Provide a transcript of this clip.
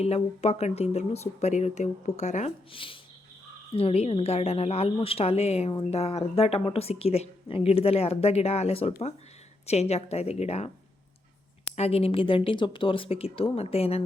ಇಲ್ಲ ಉಪ್ಪು ಹಾಕೊಂಡು ತಿಂದ್ರೂ ಸೂಪರ್ ಇರುತ್ತೆ ಉಪ್ಪು ಖಾರ. ನೋಡಿ, ನನ್ನ ಗಾರ್ಡನಲ್ಲಿ ಆಲ್ಮೋಸ್ಟ್ ಅಲ್ಲೇ ಒಂದು ಅರ್ಧ ಟೊಮೊಟೊ ಸಿಕ್ಕಿದೆ ಗಿಡದಲ್ಲೇ. ಅರ್ಧ ಗಿಡ ಅಲ್ಲೇ ಸ್ವಲ್ಪ ಚೇಂಜ್ ಆಗ್ತಾಯಿದೆ ಗಿಡ. ಹಾಗೆ ನಿಮಗೆ ದಂಟಿನ ಸೊಪ್ಪು ತೋರಿಸ್ಬೇಕಿತ್ತು. ಮತ್ತು ನನ್ನ.